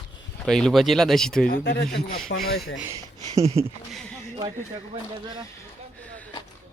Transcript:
પહેલું પછી એટલા દશી થઈ. ફોન હોય છે.